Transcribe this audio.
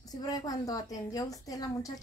Sí, porque cuando atendió usted la muchacha.